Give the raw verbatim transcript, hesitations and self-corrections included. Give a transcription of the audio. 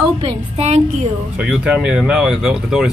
Open, thank you. So you tell me that now the, the door is